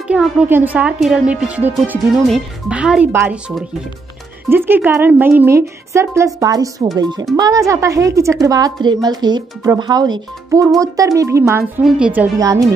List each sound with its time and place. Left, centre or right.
0.1 s a woman's voice: centre